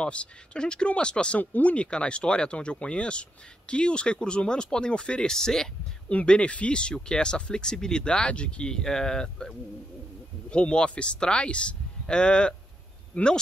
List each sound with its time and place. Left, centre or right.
0.0 s speech: left
5.3 s speech: centre
6.0 s speech: left
8.7 s speech: centre
10.5 s speech: left